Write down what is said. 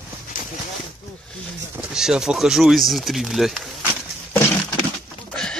Сейчас покажу изнутри, блядь.